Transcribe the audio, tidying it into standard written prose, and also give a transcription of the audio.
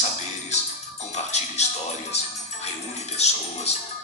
Saberes, compartilha histórias, reúne pessoas.